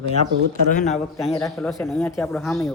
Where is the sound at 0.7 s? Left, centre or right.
Left.